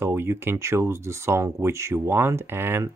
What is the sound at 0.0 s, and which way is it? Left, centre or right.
Speech, right.